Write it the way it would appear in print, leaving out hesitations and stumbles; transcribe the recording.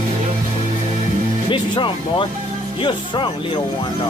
Be strong, boy. You're strong, little one, though.